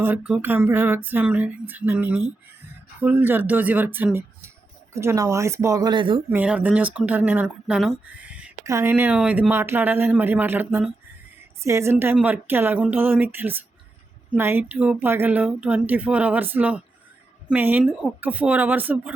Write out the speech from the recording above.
Work computer works, embroiderings అండి అన్నీ full zardozi works అండి. కొంచెం నా వాయిస్ బాగోలేదు, మీరు అర్థం చేసుకుంటారని నేను అనుకుంటున్నాను. కానీ నేను ఇది మాట్లాడాలని మరీ మాట్లాడుతున్నాను. Season time work ఎలాగుంటుందో మీకు తెలుసు. నైటు పగలు 24 అవర్స్లో మెయిన్ ఒక్క 4 అవర్స్.